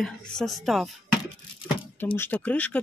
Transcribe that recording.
Состав. Потому что крышка.